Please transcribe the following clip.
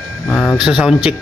Magsa-sound check.